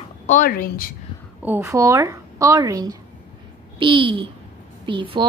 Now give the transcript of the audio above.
orange. O for orange. P. P for